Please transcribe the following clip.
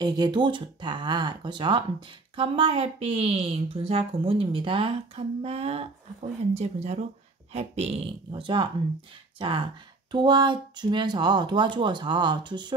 에게도 좋다. 이거죠. 컴마 helping 분사 구문입니다. 컴마 하고 현재 분사로 helping 이거죠. 자, 도와주면서 도와주어서 to.